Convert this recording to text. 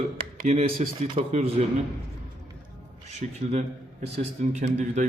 Yeni SSD takıyoruz yerine. Şu şekilde SSD'nin kendi vida.